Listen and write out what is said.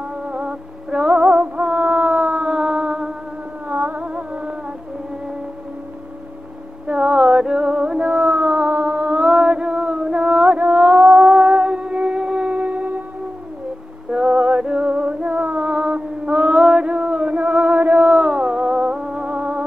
প্রভাতে তরুণ অরুণ তরুণ অরুণ।